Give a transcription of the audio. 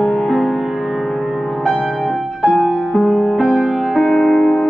(no speech)